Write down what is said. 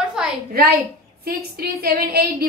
5. Right. 6378.